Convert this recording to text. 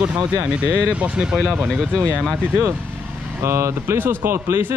ठाउँ चाहिँ हामी धेरै बस्ने पहिला भनेको चाहिँ यहाँ माथि थियो। The place was called Places.